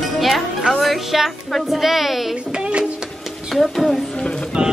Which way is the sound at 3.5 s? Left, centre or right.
Centre.